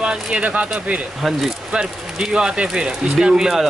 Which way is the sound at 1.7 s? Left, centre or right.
Right.